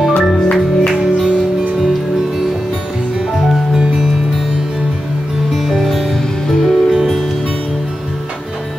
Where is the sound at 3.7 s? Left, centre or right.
Centre.